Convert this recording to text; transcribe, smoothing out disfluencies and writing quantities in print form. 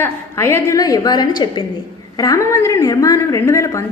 అయోధ్యలో ఇవ్వాలని చెప్పింది. రామమందిరం నిర్మాణం 2019.